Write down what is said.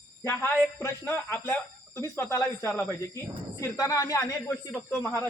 हा एक प्रश्न आपल्या तुम्ही स्वतःला विचारला पाहिजे की फिरताना आम्ही अनेक गोष्टी बघतो महाराष्ट्र.